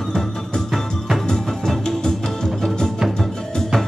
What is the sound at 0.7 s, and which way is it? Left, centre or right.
Music, centre.